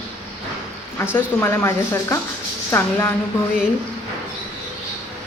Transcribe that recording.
असंच तुम्हाला माझ्यासारखा चांगला अनुभव येईल.